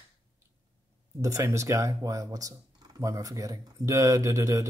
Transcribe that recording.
The famous guy. Why am I forgetting?